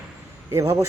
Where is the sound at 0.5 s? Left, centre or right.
Right.